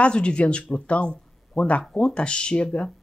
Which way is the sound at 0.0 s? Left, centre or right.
Centre.